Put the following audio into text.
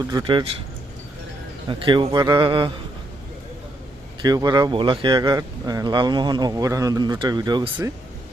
রুটের খেপুপাড়া, ভোলা খেয়াঘাট, লালমোহন ও বোরহানউদ্দিন রুটের ভিডিও করছি।